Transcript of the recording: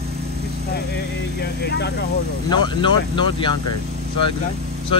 North Yonkers. So.